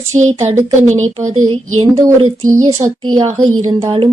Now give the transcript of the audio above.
வளர்ச்சியை தடுக்க நினைப்பது எந்த ஒரு தீய சக்தியாக இருந்தாலும்.